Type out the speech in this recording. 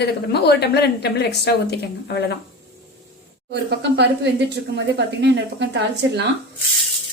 அதுக்கப்புறமா ஒரு tumbler 2 tumbler extra ஊற்றிக்கங்க, அவ்வளோதான். ஒரு பக்கம் பருப்பு வெந்துட்டு இருக்கும் போதே பார்த்தீங்கன்னா இன்னொரு பக்கம் தாளிச்சிடலாம்.